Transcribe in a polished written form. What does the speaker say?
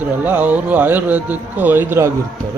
ಅವರು ಆಯುರ್ವೇದಿಕ್ ವೈದ್ಯರಾಗಿರ್ತಾರೆ.